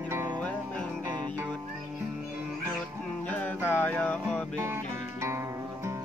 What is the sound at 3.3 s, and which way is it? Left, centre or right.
Music, left.